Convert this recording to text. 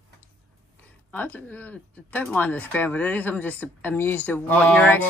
I don't mind the scrambled eggs. I'm just amused at what you're actually.